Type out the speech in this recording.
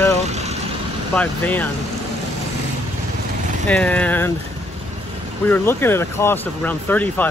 By van, and we were looking at a cost of around 35.